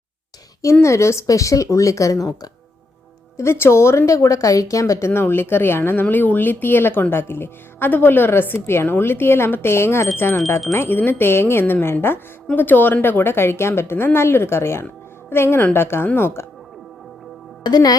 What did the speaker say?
ഇന്നൊരു സ്പെഷ്യൽ ഉള്ളിക്കറി നോക്കാം. ഇത് ചോറിന്റെ കൂടെ കഴിക്കാൻ പറ്റുന്ന ഉള്ളിക്കറിയാണ്. നമ്മൾ ഈ ഉള്ളിത്തീയലൊക്കെ ഉണ്ടാക്കില്ലേ, അതുപോലെ ഒരു റെസിപ്പിയാണ്. ഉള്ളിത്തീയലാകുമ്പോൾ തേങ്ങ അരച്ചാണ് ഉണ്ടാക്കണേ. ഇതിന് തേങ്ങയൊന്നും വേണ്ട. നമുക്ക് ചോറിന്റെ കൂടെ കഴിക്കാൻ പറ്റുന്ന നല്ലൊരു കറിയാണ്. അതെങ്ങനെ ഉണ്ടാക്കാമെന്ന് നോക്കാം. അതിനായി